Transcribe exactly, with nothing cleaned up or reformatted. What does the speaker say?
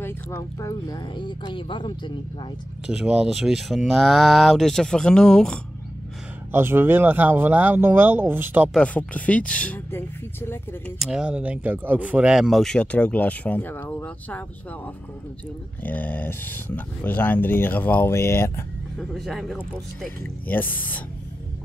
Weet gewoon peulen en je kan je warmte niet kwijt. Dus we hadden zoiets van, nou, dit is even genoeg. Als we willen gaan we vanavond nog wel. Of we stappen even op de fiets. Ja, ik denk fietsen lekkerder is. Ja, dat denk ik ook. Ook voor hem, Moosje had er ook last van. Ja, maar hoewel het 's avonds wel afkoelt natuurlijk. Yes. Nou, we zijn er in ieder geval weer. We zijn weer op ons stekkie. Yes.